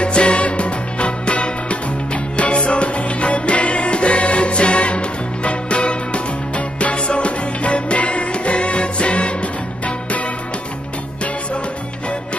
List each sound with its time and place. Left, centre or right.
0.0 s music: left